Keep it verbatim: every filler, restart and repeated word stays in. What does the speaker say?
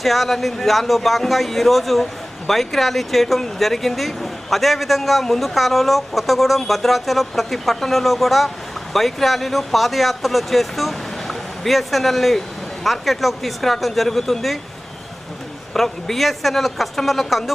చేయాలని దానిలో భాగంగా ఈరోజు బైక్ ర్యాలీ చేయటం జరిగింది. అదేవిధంగా ముందు కాలంలో కొత్తగూడెం, భద్రాచలం ప్రతి పట్టణంలో కూడా బైక్ ర్యాలీలు, పాదయాత్రలు చేస్తూ బిఎస్ఎన్ఎల్ని మార్కెట్లోకి తీసుకురావడం జరుగుతుంది. బిఎస్ఎన్ఎల్ కస్టమర్లకు అందు.